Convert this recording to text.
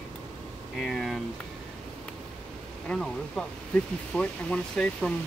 And I don't know, it was about 50 foot, I want to say, from